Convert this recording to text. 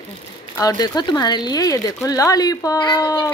और देखो तुम्हारे लिए ये देखो लॉलीपॉप।